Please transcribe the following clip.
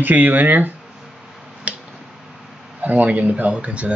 Q, you in here? I don't want to give him the Pelicans.